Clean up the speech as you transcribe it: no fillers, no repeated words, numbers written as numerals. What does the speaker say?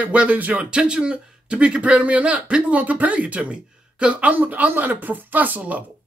Whether it's your intention to be compared to me or not, people are going to compare you to me because I'm at a professor level.